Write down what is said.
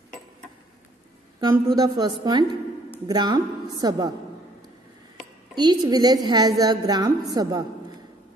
Come to the first point, Gram Sabha. Each village has a Gram Sabha.